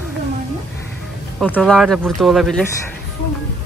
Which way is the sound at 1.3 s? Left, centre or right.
Centre.